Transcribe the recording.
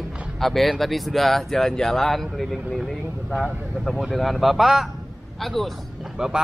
ABN tadi sudah jalan-jalan keliling-keliling, kita ketemu dengan Bapak Agus. Bapak.